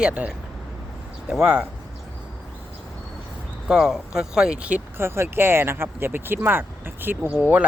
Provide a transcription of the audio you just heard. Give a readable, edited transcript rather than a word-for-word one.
ยดเลย แต่ว่า ก็ค่อยๆคิด ค่อยๆแก้นะครับ อย่าไปคิดมากถ้าคิดโอ้โห